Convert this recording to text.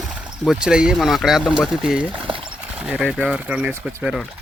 బొచ్చులు అయ్యి మనం అక్కడ వేద్దాం, బతుకుతాయి. రేపు ఎవరికైనా వేసుకొచ్చి వేరే వాళ్ళు.